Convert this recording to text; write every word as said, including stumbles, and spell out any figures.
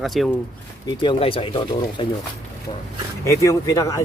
Kasi yung dito yung guys, oh, ito turo ko sa inyo. Ito yung pinaka.